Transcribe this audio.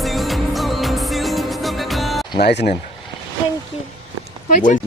Nice name. Thank you.